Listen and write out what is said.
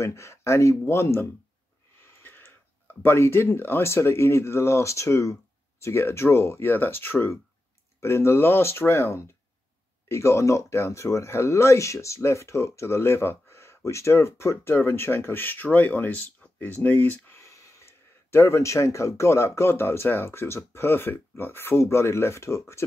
And he won them. But he didn't, I said that he needed the last two to get a draw. Yeah, that's true. But in the last round, he got a knockdown through a hellacious left hook to the liver, which put Derevyanchenko straight on his knees. Derevyanchenko got up, God knows how, because it was a perfect, like, full-blooded left hook.